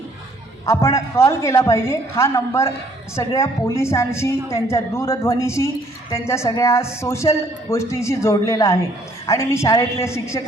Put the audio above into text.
आपण कॉल केला पाहिजे. हा नंबर सगळ्या पोलिसांशी, त्यांच्या दूरध्वनीशी, त्यांच्या सगळ्या सोशल गोष्टींशी जोडलेला आहे. आणि मी शाळेतले शिक्षक.